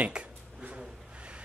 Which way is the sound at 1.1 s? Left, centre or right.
Right.